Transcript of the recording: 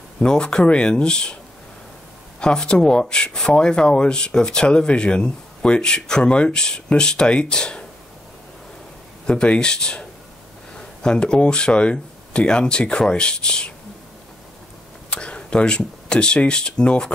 North Koreans have to watch 5 hours of television which promotes the state, the beast, and also the Antichrists, those deceased North